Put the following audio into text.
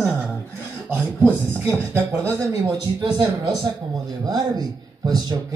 Ay, pues es que, ¿te acuerdas de mi bochito ese rosa como de Barbie? Pues choqué.